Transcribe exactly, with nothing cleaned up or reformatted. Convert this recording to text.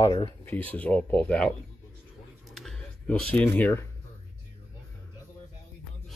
Blotter piece is all pulled out. You'll see in here.